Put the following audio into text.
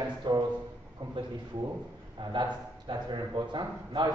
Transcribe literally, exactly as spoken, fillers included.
Stores completely full. Uh, that's, that's very important. Now.